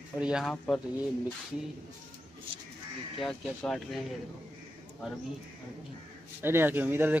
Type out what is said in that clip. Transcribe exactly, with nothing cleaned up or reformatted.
और यहाँ पर ये मिक्सी ये क्या क्या काट रहे हैं, देखो अरबी अरबी अरे यार इधर।